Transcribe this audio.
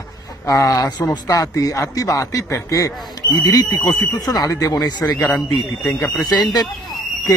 Sono stati attivati perché i diritti costituzionali devono essere garantiti. Tenga presente che